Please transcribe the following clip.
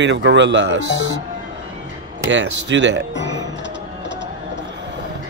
Of gorillas. Yes, do that.